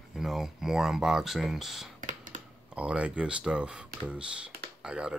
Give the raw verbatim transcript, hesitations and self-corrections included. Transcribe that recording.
You know, more unboxings, all that good stuff, 'cause I got it.